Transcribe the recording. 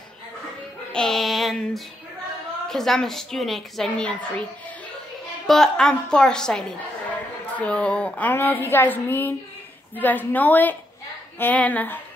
And because I'm a student, because I need them free. But I'm farsighted. So I don't know if you guys know it. And.